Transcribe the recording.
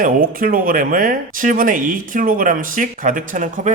5kg을 7분의 2kg씩 가득 차는 컵에